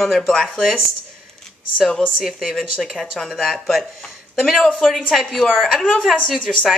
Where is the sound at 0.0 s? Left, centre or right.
Centre.